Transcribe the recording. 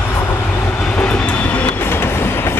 (no speech)